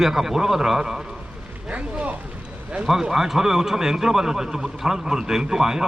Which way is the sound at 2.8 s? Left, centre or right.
Centre.